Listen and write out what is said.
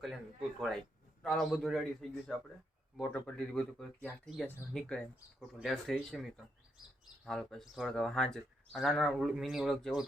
દૂધ ઢોળાઈ. ચાલો, બધું રેડી થઈ ગયું છે. આપણે બોટલ પર લીધી, બધું તૈયાર થઈ ગયા છે, નીકળે. ખોટું લેટ થઈ છે મિત્રો. હાલો, પછી થોડાક હવે સાંજે આ નાના મિની વ્લોગ જેવો.